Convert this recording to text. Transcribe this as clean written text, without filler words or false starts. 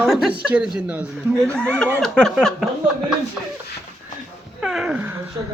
Sikerim senin ağzını. Benim var. Vallahi benim.